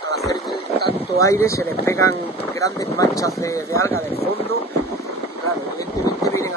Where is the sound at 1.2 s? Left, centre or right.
Centre.